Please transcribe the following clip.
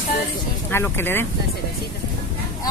A lo que le den. La cerecita.